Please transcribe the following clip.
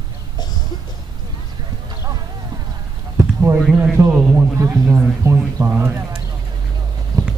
For a grand total of 159.5.